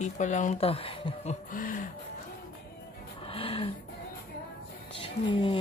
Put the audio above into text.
Pa lang tayo.